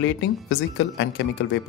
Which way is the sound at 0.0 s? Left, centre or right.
Left.